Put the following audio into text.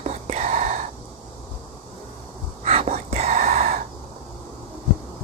아몬드, 아몬드.